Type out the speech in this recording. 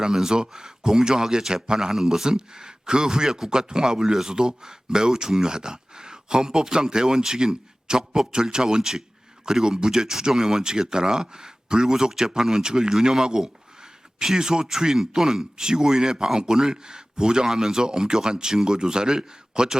하면서 공정하게 재판을 하는 것은 그 후에 국가 통합을 위해서도 매우 중요하다. 헌법상 대원칙인 적법 절차 원칙 그리고 무죄 추정의 원칙에 따라 불구속 재판 원칙을 유념하고 피소추인 또는 피고인의 방어권을 보장하면서 엄격한 증거조사를 거쳐.